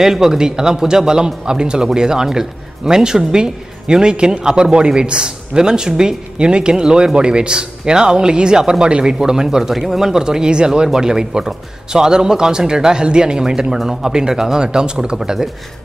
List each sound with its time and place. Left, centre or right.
0.0 s speech: centre